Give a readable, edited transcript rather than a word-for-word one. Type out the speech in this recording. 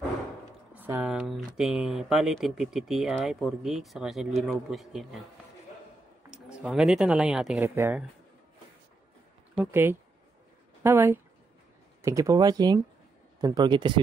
Isang Palit 1050 Ti 4 gig, saka sa Lenovo din. So hanggang dito na lang yung ating repair. Okay. Bye bye. Thank you for watching. Don't forget to